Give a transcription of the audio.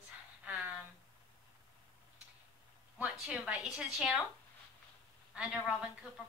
Want to invite you to the channel under Robin Cooper.